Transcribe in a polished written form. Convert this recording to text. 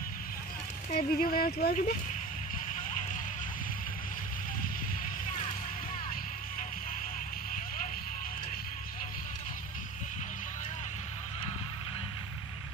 Video ବନାଉଛୁ De.